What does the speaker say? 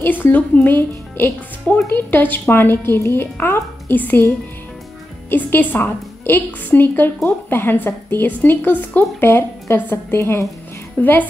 इस लुक में एक स्पोर्टी टच पाने के लिए आप इसे इसके साथ एक स्नीकर को पहन सकती है, स्नीकर्स को पेयर कर सकते हैं। वैसे।